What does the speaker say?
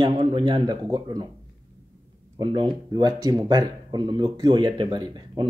On ɗo ñanda ko goɗɗo non. On ɗon mi watti mo Bari, on ɗon mi okki o yette Bari ɓe. On.